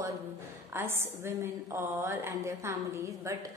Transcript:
For us women all and their families, but.